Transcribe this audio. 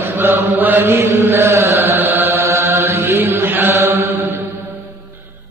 أكبر ولله الحمد.